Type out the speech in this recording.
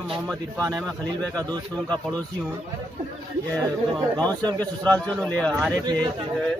मोहम्मद इरफान है, मैं खलील भाई का दोस्त हूँ, उनका पड़ोसी हूँ। ये गांव से उनके ससुराल से उन्होंने आ रहे थे।